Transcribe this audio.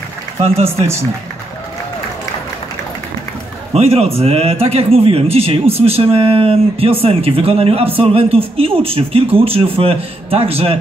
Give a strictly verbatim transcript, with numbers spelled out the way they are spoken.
Fantastycznie. Moi drodzy, tak jak mówiłem, dzisiaj usłyszymy piosenki w wykonaniu absolwentów i uczniów, kilku uczniów także.